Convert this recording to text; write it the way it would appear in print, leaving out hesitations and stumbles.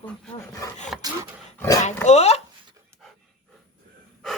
ตายเออ